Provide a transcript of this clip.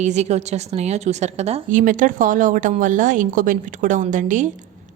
ఈజీగా వచ్చేస్తున్నాయో చూసారు కదా. ఈ మెథడ్ ఫాలో అవ్వటం వల్ల ఇంకో బెనిఫిట్ కూడా ఉందండి.